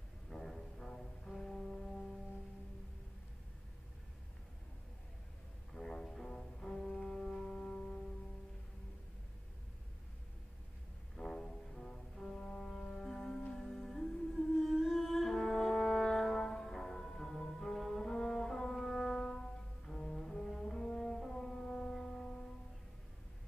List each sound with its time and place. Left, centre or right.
0.3 s music: centre
5.8 s music: centre
7.6 s music: left
11.1 s music: centre
13.0 s music: centre
20.7 s brass instrument: centre
21.2 s music: centre